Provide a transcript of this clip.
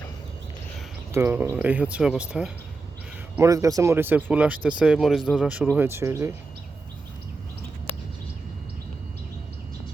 তো এই হচ্ছে অবস্থা। মরিচ গাছে মরিচের ফুল আসতেছে, মরিচ ধরা শুরু হয়েছে যে।